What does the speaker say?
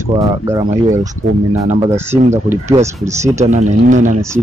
Kwa gharama hiyo 10,000, na namba za simu za kulipia 068486.